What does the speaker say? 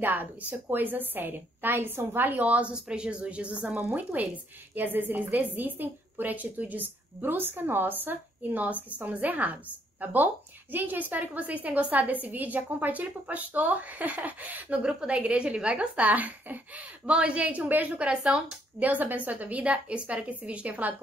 Cuidado, isso é coisa séria, tá? Eles são valiosos para Jesus, Jesus ama muito eles. E às vezes eles desistem por atitudes brusca nossa e nós que estamos errados, tá bom? Gente, eu espero que vocês tenham gostado desse vídeo. Já compartilhe pro pastor no grupo da igreja, ele vai gostar. Bom, gente, um beijo no coração. Deus abençoe a tua vida. Eu espero que esse vídeo tenha falado com